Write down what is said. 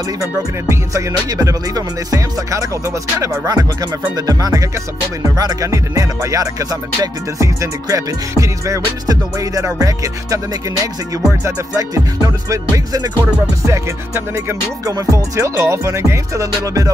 Leave I'm broken and beaten, so you know you better believe it when they say I'm psychotic, although it's kind of ironical coming from the demonic. I guess I'm fully neurotic, I need an antibiotic, cause I'm infected, diseased, and decrepit. Kiddies bear witness to the way that I wreck it. Time to make an exit, your words I deflected. No to split wigs in a quarter of a second. Time to make a move, going full tilt, all fun and games till a little bit of